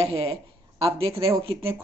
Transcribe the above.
है। आप देख रहे हो कितने।